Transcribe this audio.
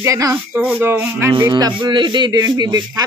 Bigyan ng tulong ng DSWD, din ng bibig.